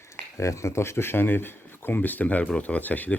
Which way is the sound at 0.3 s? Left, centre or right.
Left.